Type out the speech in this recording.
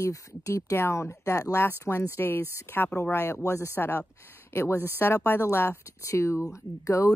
Deep down that last Wednesday's Capitol riot was a setup. It was a setup by the left to goad.